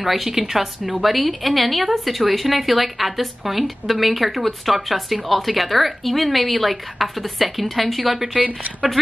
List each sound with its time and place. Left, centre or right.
0.0 s a woman's voice: centre
8.4 s speech: right